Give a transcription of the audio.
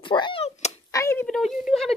Brown. I didn't even know you knew how to